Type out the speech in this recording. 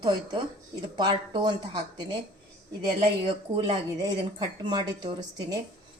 ಹೋಯ್ತು. ಇದು ಪಾರ್ಟ್ 2 ಅಂತ ಹಾಕ್ತೀನಿ. ಇದೆಲ್ಲ ಈಗ ಕೂಲಾಗಿದೆ. ಇದನ್ನು ಕಟ್ ಮಾಡಿ ತೋರಿಸ್ತೀನಿ.